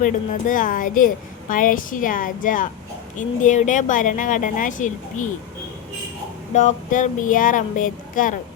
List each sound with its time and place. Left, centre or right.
0.0 s a woman's voice: left
6.5 s a woman's voice: left